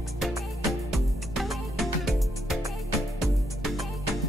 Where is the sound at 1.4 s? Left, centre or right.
Centre.